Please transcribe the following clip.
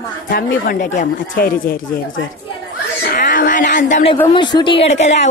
தம்பி பொண்டாட்டி அம்மா. சரி சரி சரி சரி. ஆமாம், நான் அந்த இப்பவும் ஷூட்டிங் எடுக்கதா.